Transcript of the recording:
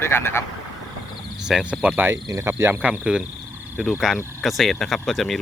ด้วยกันนะครับ แสงสปอตไลท์นี่นะครับยามค่ำคืน ฤดูการเกษตรนะครับ ก็จะมี